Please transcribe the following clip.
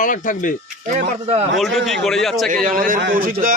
অনেক থাকবে। বল্টু কি করে যাচ্ছে কে জানে। কৌশিক দা।